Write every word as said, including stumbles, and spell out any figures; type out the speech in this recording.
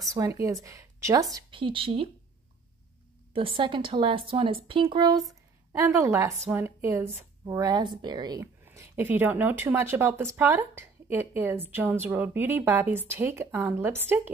Next one is Just Peachy. The second to last one is Pink Rose, and the last one is Raspberry. If you don't know too much about this product, it is Jones Road Beauty Bobbi's take on lipstick.